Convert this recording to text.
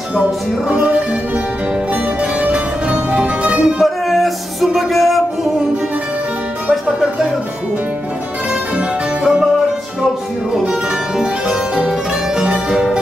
Descalço e roto, pareces um vagabundo, vais para a carteira do fundo, por andar descalço e roto.